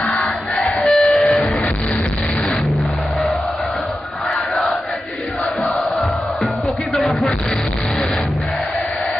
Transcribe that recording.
Un poquito más fuerte.